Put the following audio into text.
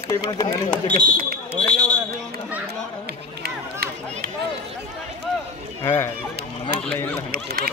ಇಲ್ಲ, ಏನಿಲ್ಲ, ಹಂಗೆ.